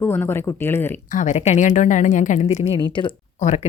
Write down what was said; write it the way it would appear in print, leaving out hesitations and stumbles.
പോകുന്ന കുറേ കുട്ടികൾ കയറി. അവരെ കണി കണ്ടുകൊണ്ടാണ് ഞാൻ കണ്ണും തിരുമ്മി എണീറ്റത്. ഉറക്കം.